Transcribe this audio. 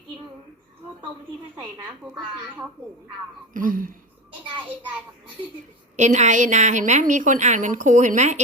กินข้าวต้มที่ไม่ใส่น้ำครูก็กินข้าวหุง อืม N R N R ทำไม N R N R เห็นไหมมีคนอ่านเหมือนครูเห็นไหม